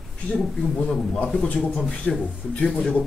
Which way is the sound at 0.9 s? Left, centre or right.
Centre.